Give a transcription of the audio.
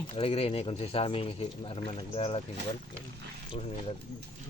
Alegre ni kung si Sami si Arman nagdala king kwan. Terus nila.